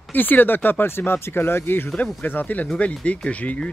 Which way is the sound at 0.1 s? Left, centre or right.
Left.